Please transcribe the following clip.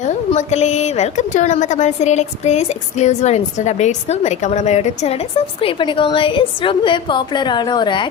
மக்களே, welcome to நம்ம Tamil serial express. Exclusive and instant அப்டேட்ஸ்க்கு மறக்காம நம்ம யூடியூப் சேனலை சப்ஸ்கிரைப் பண்ணிக்கோங்க. எஸ், ரொம்பவே பாப்புலரான ஒரு